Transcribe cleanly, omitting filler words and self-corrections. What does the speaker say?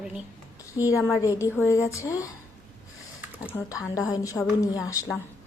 ক্ষীর আমার রেডি হয়ে গেছে, এখনও ঠান্ডা হয়নি, সবে নিয়ে আসলাম।